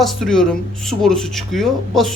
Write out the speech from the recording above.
Bastırıyorum, su borusu çıkıyor. Basıyorum.